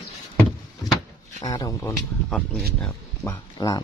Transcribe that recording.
ស្អាតបងប្អូនអត់មានបាទឡាន។